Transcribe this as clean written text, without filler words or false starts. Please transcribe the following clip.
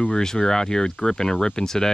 We were out here with Grippin and Rippin today.